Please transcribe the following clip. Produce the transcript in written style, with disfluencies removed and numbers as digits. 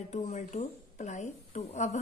2 multiply 2। अब।